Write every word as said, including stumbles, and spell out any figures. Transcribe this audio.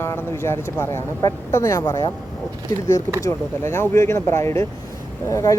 ആണെന്ന് വിചാരിച്ച് പറയാണ്. പെട്ടെന്ന് ഞാൻ പറയാം, ഒത്തിരി ദീർഘിപ്പിച്ച് കൊണ്ടുപോകത്തില്ല. ഞാൻ ഉപയോഗിക്കുന്ന ബ്രൈഡ് കഴിഞ്ഞ.